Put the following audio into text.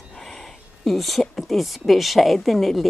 Das bescheidene